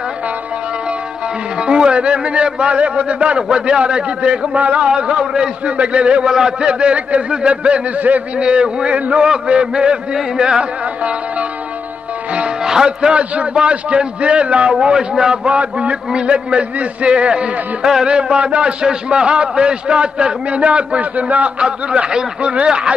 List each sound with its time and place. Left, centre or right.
1.6 s a man's voice: right
5.7 s a man's voice: right
6.3 s a sound: centre
6.7 s a man's voice: right
10.1 s a sound: centre
11.0 s music: right
12.6 s speech: centre
13.1 s a man's voice: right
15.5 s a man's voice: right